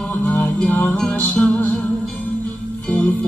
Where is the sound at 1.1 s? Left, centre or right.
Left.